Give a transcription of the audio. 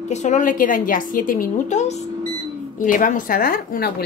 Que solo le quedan ya 7 minutos y le vamos a dar una vuelta.